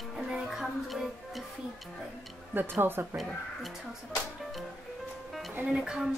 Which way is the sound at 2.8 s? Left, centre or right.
Right.